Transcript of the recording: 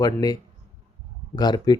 पडणे, गारपीट.